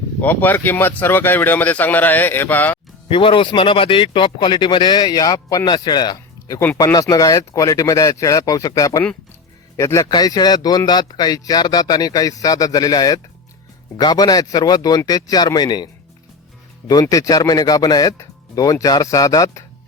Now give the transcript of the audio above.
Offer, किंमत सर्व काही व्हिडिओमध्ये सांगणार आहे. हे पहा, प्युअर उस्मानाबादी टॉप क्वालिटीमध्ये या 50 शेळ्या, एकूण 50 नग आहेत. क्वालिटीमध्ये आहेत शेळ्या, पाहू शकता आपण. यातल्या काही शेळ्या दोन दात, काही चार दात आणि काही सहा दात झालेल्या आहेत. गाभण आहेत सर्व, 2 ते 4 महिने, 2 ते 4 महिने गाभण आहेत. दोन, चार, सहा दात.